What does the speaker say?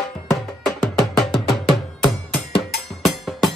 (no speech)